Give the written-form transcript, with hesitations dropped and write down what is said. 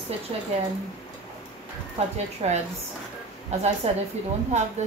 Stitch again, cut your threads. As I said, if you don't have the